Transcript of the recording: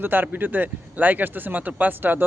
তার ভিডিওতে লাইক আসতেছে মাত্র 5টা।